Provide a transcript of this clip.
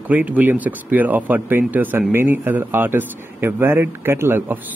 Great William Shakespeare offered painters and many other artists a varied catalogue of